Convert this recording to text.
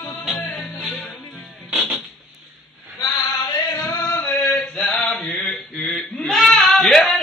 Yeah.